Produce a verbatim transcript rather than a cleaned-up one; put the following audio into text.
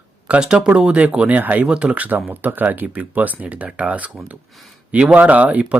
ಕಷ್ಟಪಡುವುದೇ ಕೊನೆ ಐವತ್ತು ಲಕ್ಷದ ಮೊತ್ತಕ್ಕಾಗಿ ಬಿಗ್ ಬಾಸ್ ನೀಡಿದ ಟಾಸ್ಕ್ ಒಂದು. ಈ ವಾರ ಇಪ್ಪತ್ತು.